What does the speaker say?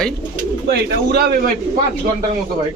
ভাই এটা উড়াবে ভাই 5 ঘন্টার মতো ভাই।